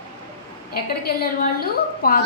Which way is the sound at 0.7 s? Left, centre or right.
Left.